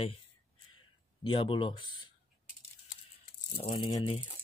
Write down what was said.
Diabolos. Lawan dengan ni.